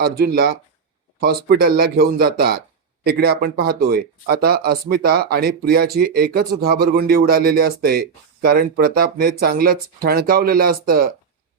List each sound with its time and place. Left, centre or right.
0.0 s speech: right